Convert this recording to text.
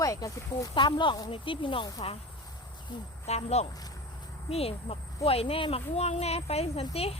ล้วยก็สิปลูกตามร่องนี่ที่พี่น้องค่ะ ตามร่อง มีหมักกล้วยแน่หมักม่วงแน่ไปสันติ